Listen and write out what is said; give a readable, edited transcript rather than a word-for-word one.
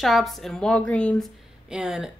Shops and Walgreens and